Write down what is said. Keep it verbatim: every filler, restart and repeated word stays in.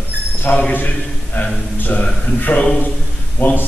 Targeted and uh, controlled once.